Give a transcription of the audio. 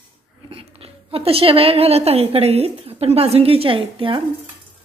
आता शेवया घालत आहे कढईत, आपण भाजून घ्यायच्या आहेत त्या.